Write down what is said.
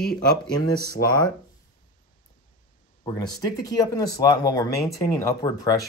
Up in this slot, we're gonna stick the key up in the slot, and while we're maintaining upward pressure,